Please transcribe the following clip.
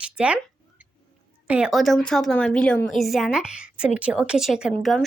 Ki de odamı toplama vlogumu izleyenler tabii ki o keçi heykelini görmüş.